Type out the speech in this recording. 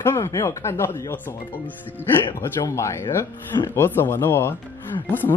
根本没有看到底有什么东西，我就买了。我怎么那么？